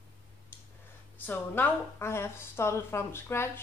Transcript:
So now I have started from scratch.